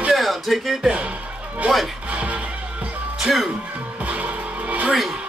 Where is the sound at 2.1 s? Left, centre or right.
Right.